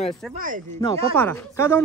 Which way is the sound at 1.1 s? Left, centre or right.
Centre.